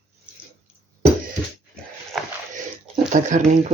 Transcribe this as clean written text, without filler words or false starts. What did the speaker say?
Отак гарненько.